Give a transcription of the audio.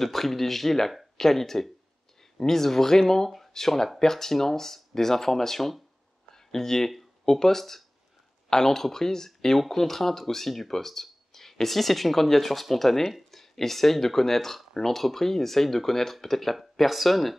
De privilégier la qualité. Mise vraiment sur la pertinence des informations liées au poste, à l'entreprise et aux contraintes aussi du poste. Et si c'est une candidature spontanée, essaye de connaître l'entreprise, essaye de connaître peut-être la personne.